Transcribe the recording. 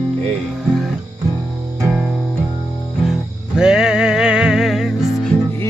Hey. Blessed.